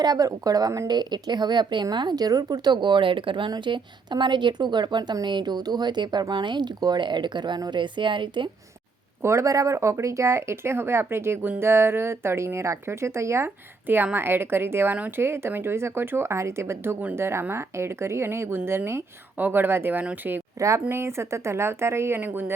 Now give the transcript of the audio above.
બરાબર ઉકળવા માંડે એટલે હવે આપણે એમાં જરૂર પૂરતો ગોળ એડ કરવાનો છે. તમારે જેટલું ગળપણ તમને જોઈતું હોય તે પ્રમાણે જ ગોળ એડ કરવાનો રહેશે. આ રીતે ગોળ બરાબર ઓગળી જાય એટલે હવે આપણે જે ગુંદર તળીને રાખ્યો છે તૈયાર, તે આમાં એડ કરી દેવાનો છે. તમે જોઈ શકો છો, આ રીતે બધો ગુંદર આમાં એડ કરી અને ગુંદરને ઓગળવા દેવાનો છે. રાબને સતત હલાવતા રહી અને ગુંદર.